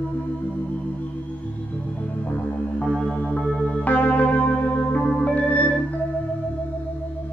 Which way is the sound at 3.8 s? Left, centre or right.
Left.